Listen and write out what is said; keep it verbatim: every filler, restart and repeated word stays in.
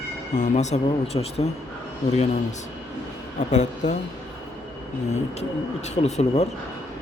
Masofa o'lchashni o'rganamiz. Apparatda ikki xil usuli bor.